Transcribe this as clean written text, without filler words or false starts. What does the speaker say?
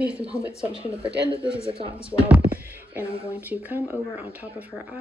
At the moment, so I'm just going to pretend that this is a cotton swab, and I'm going to come over on top of her